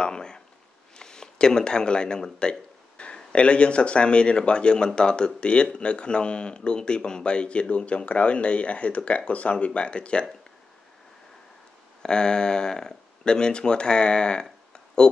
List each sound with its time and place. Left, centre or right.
0.0 s speech: centre
12.0 s speech: centre